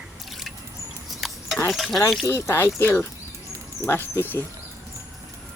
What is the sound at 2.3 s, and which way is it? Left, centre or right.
Speech, left.